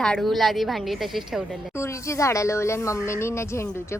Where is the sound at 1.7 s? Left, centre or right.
Centre.